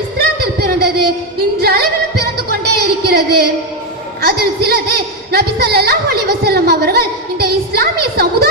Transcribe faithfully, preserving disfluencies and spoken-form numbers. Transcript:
இஸ்லாத்தில் பிறந்தது, இன்றளவிலும் பிறந்து கொண்டே இருக்கிறது. அதில் சிலது நபி ஸல்லல்லாஹு அலைஹி வஸல்லம் அவர்கள் இந்த இஸ்லாமிய சமுதாய.